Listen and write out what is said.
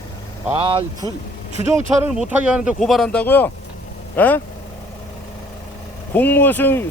아, 주정차를 못하게 하는데 고발한다고요? 예? 공무수행.